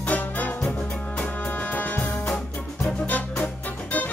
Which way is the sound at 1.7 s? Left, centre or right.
Left.